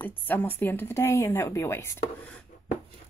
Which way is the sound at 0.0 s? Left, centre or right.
Left.